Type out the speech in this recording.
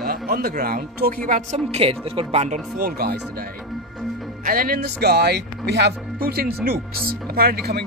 On the ground, talking about some kid that got banned on Fall Guys today. And then in the sky, we have Putin's nukes, apparently coming.